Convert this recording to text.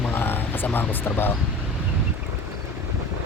Mga kasamahan ko sa trabaho.